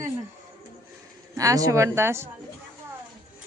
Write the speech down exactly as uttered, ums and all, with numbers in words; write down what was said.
আসো বর্দা, আসো।